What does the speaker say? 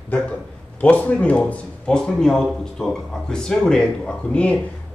Dakle, poslednji odziv, poslednji output toga, ako je sve u redu, ako nije